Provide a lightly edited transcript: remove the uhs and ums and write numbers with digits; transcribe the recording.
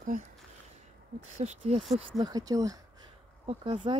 Вот все, что я, собственно, хотела показать.